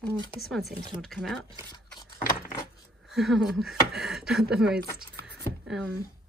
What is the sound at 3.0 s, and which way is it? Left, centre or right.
Speech, centre.